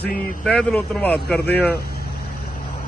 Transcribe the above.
اسیں تہہ دلوں دھنواد کردے ہاں۔